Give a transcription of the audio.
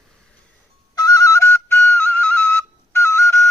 (no speech)